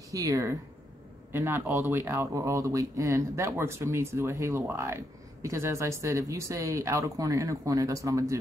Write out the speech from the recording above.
Here and not all the way out or all the way in. That works for me to do a halo eye, because as I said, if you say outer corner, inner corner, that's what I'm gonna do.